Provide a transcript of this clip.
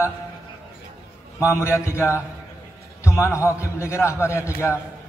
Ma'muriyatiga, tuman hokimligi rahbariyatiga.